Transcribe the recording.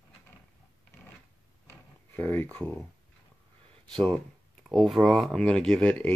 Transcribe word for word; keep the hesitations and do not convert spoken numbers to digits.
Very cool. So overall, I'm gonna give it a